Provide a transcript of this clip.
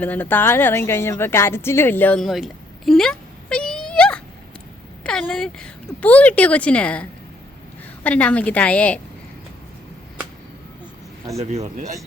താഴെ ഇറങ്ങി കഴിഞ്ഞപ്പോൾ കരച്ചിലും ഇല്ല, ഒന്നുമില്ല. പിന്നെ അയ്യോ, കണ്ണ് പൂ കിട്ടിയോ കൊച്ചിന്? ഒരെണ്ണം അമ്മയ്ക്ക് തായേ. I love you പറഞ്ഞു.